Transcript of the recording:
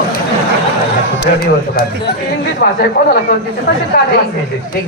कुत्र्याने होतो का? इंग्लिश भाषा आहे, कोणाला कळते ते? तसेच गाणे. इंग्लिश.